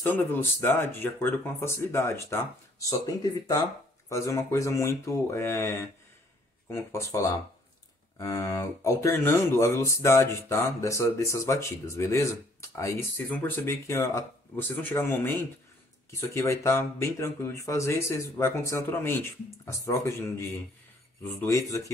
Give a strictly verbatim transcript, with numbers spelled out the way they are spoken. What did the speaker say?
A velocidade de acordo com a facilidade, tá? Só tenta evitar fazer uma coisa muito, é, como que eu posso falar? Uh, alternando a velocidade, tá? Dessa, dessas batidas, beleza? Aí vocês vão perceber que a, a, vocês vão chegar no momento que isso aqui vai estar bem tranquilo de fazer e vocês, vai acontecer naturalmente. As trocas de, de, dos duetos aqui.